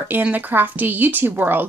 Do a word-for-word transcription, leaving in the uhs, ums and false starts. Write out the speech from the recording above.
In the crafty YouTube world.